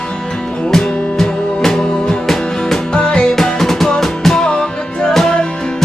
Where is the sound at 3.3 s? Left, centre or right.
Centre.